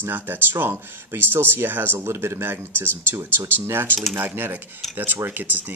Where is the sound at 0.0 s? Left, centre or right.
Right.